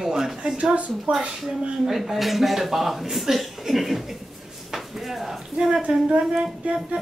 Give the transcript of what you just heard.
Ones. I just wash them and I buy them by the box. Yeah. Jonathan, don't.